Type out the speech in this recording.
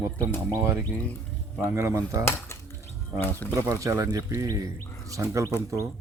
మొత్తం అమ్మవారికి ప్రాంగణం అంతా శుభ్రపరచాలని చెప్పి సంకల్పంతో.